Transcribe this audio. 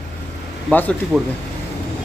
62 পড়বে।